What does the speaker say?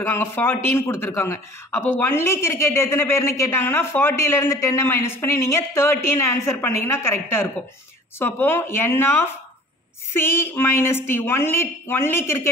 கொடுத்துருக்காங்க? 40ன்னு கொடுத்துருக்காங்க. அப்போ ஒன்லி கிரிக்கெட் எத்தனை பேர்னு கேட்டாங்கன்னா 40லேருந்து 10 மைனஸ் பண்ணி நீங்கள் 13 ஆன்சர் பண்ணிங்கன்னா கரெக்டாக இருக்கும். ஸோ அப்போது n of C minus T, only cricket.